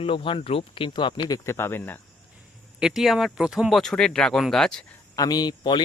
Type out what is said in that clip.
মূল্যবান রূপ কিন্তু আপনি দেখতে পাবেন না। এটি আমার প্রথম বছরের ড্রাগন গাছ। আমি।